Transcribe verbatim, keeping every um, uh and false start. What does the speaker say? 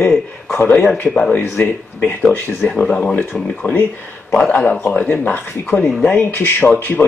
کارایی هم که برای بهداشت ذهن و روانتون می‌کنید باید علی‌القاعده مخفی کنید، نه اینکه شاکی.